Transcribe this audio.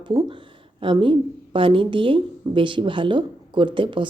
আমি পানি দিয়েই বেশি ভালো করতে পছন্দ।